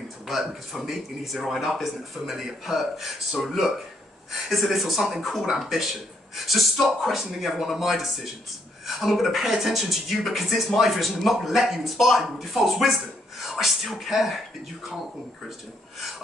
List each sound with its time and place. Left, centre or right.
0.3 s speech: centre